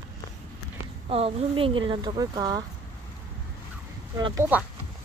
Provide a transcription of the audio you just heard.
무슨 비행기를 던져볼까? 몰라, 뽑아.